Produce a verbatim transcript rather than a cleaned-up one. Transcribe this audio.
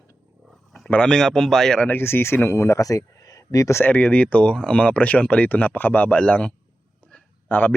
Marami nga pong buyer ang nagsisisi nung una kasi dito sa area dito, ang mga presyohan pa dito napakababa lang. Nakabili.